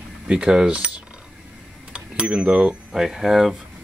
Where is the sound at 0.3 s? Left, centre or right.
Centre.